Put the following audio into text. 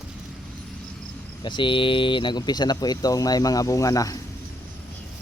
Kasi nag-umpisa na po itong may mga bunga na.